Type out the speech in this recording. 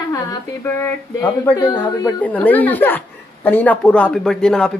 Happy birthday. Happy birthday na, happy birthday na. Naiiyak. Kanina puro happy birthday ng happy.